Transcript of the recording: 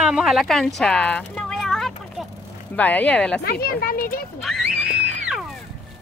Vamos a la cancha. No voy a bajar porque... Vaya, llévela así, pues. Mi bici.